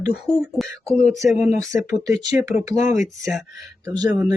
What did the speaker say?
Духовку, коли оце воно все потече, проплавиться, то вже воно.